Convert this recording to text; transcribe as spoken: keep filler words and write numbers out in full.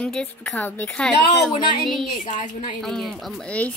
This because because because No, we're not ending it, guys. We're not ending it. um, Um,